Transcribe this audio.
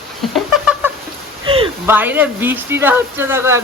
বাইরে বৃষ্টিটা হচ্ছে দেখো।